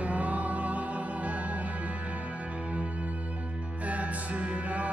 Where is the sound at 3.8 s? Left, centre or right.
Right.